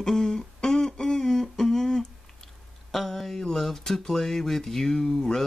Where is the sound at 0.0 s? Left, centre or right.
Centre.